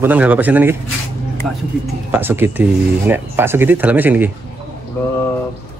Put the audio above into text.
Punten nggak, Bapak sinten iki? Pak Sukidi. Pak Sukidi. Nek Pak Sukidi dalemnya sini iki. Kula.